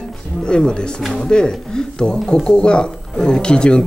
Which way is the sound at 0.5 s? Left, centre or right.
Centre.